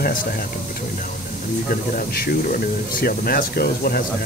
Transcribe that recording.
Has to happen between now and then? Are you going to get out and shoot, or I mean, see how the mask goes? What has to happen?